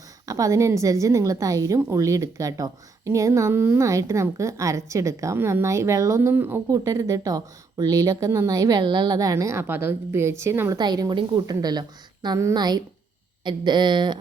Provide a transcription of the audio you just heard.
അപ്പോൾ അതിനനുസരിച്ച് നിങ്ങൾ തൈരും ഉള്ളി എടുക്കുക കേട്ടോ. ഇനി അത് നന്നായിട്ട് നമുക്ക് അരച്ചെടുക്കാം. നന്നായി വെള്ളമൊന്നും കൂട്ടരുത് കേട്ടോ. ഉള്ളിയിലൊക്കെ നന്നായി വെള്ളമുള്ളതാണ്. അപ്പോൾ അത് ഉപയോഗിച്ച് നമ്മൾ തൈരും കൂടിയും കൂട്ടുണ്ടല്ലോ. നന്നായി.